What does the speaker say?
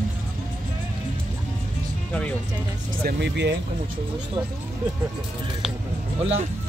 Amigo. Muchas gracias. Estén muy bien, con mucho gusto. Hola.